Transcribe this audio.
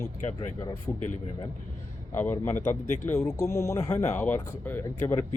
With cab driver R food delivery man. আবার মানে তাদের দেখলে ওরকমও মনে হয় না, আবার একেবারে।